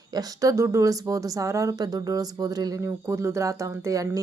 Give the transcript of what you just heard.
ಎಷ್ಟೋ ದುಡ್ಡು ಉಳಿಸ್ಬೋದು, ಸಾವಿರಾರು ರೂಪಾಯಿ ದುಡ್ಡು ಉಳಿಸ್ಬೋದು ರೀ ಇಲ್ಲಿ ನೀವು. ಕೂದಲು ಉದುರಾತಾವಂತ ಎಣ್ಣೆ.